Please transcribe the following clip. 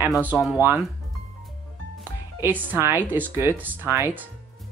Amazon one. It's tight, it's good, it's tight.